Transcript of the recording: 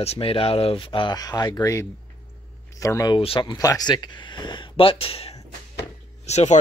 It's made out of high grade thermo something plastic, but so far.